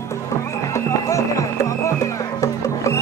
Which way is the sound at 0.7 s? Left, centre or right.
Left.